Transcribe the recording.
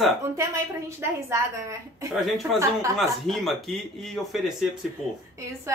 Um tema aí pra gente dar risada, né? Pra gente fazer umas rimas aqui e oferecer pra esse povo. Isso.